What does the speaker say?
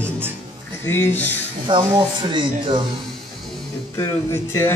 Cris, Estamos fritos. Espero que este